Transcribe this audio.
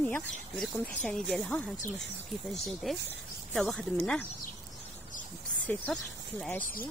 نوريكم التحتاني ديالها، هانتوما شوفوا كيفاش جا داير. حتى هو خدمناه بالصفر في العاشية.